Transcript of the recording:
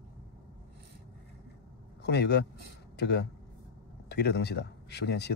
后面有个这个推这东西的收电器。